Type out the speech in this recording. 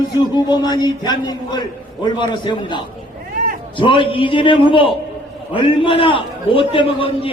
후보만이 대한민국을 올바로 세웁니다. 저 이재명 후보 얼마나 못돼 먹었는지.